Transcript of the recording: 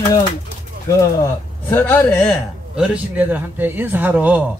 그 설 아래 어르신들한테 인사하러.